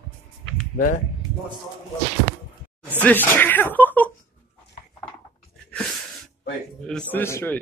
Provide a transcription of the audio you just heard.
There. Sit straight. Wait. Sit straight.